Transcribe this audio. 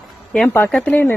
என் பக்கத்துலேயே.